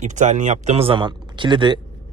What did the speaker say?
İptalini yaptığımız zaman kilidi